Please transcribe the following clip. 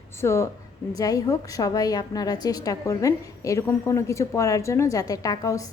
So যাই হোক, সবাই আপনারা চেষ্টা করবেন এরকম কোনো কিছু পরার জন্য, যাতে টাকাও।